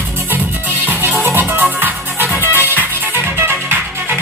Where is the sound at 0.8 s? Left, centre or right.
Right.